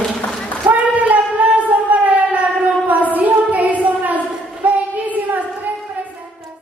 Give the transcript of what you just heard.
Fuerte el aplauso para la agrupación que hizo unas bellísimas tres presentaciones.